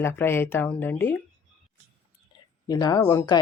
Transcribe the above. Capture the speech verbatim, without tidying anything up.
ఇలా ఫ్రై అవుతూ ఉందండి. ఇలా వంకాయ.